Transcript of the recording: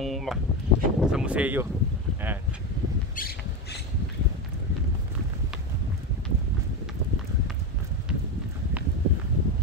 Sa museo. Ayan.